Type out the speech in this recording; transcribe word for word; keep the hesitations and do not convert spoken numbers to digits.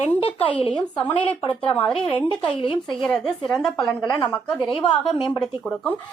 ரெண்டு கையிலையும் சமநிலைப்படுத்துகிற மாதிரி ரெண்டு கையிலையும் செய்யறது சிறந்த பலன்களை நமக்கு விரைவாக மேம்படுத்தி கொடுக்கும்.